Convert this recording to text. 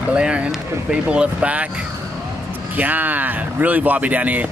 Blaring, put a b-ball at the back. God, really vibey down here.